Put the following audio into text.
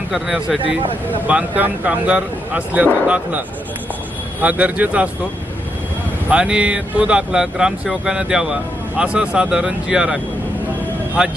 करण्यासाठी बांधकाम कामगार असल्याचा दाखला हा गरजेचा असतो आणि तो दाखला ग्रामसेवकांना द्यावा असा साधारण GR आहे. हा.